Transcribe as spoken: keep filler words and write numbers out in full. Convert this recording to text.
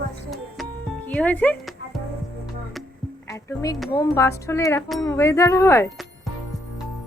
কি হয়েছে? Atomic bomb blast হলে এরকম ওয়েদার হয়?